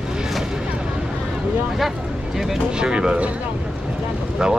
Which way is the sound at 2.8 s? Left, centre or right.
Right.